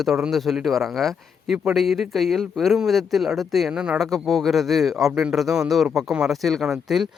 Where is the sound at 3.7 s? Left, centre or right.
Centre.